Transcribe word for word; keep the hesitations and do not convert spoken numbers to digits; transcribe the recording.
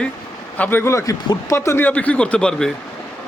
আপনি এগুলো কি ফুটপাতে নিয়ে বিক্রি করতে পারবে?